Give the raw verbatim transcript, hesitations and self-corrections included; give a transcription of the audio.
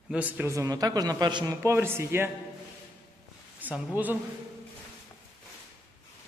Досить розумно. Також на першому поверсі є санвузол.